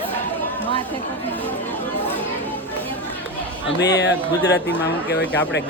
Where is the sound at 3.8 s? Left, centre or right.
Left.